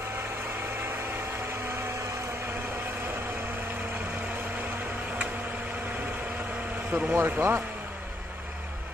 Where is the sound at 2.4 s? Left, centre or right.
Right.